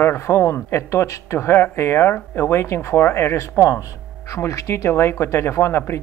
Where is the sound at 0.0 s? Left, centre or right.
Left.